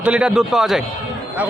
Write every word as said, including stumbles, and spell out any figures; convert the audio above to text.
কত লিটার দুধ পাওয়া যায়?